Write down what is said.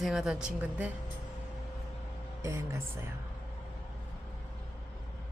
고생하던 친구인데 여행 갔어요.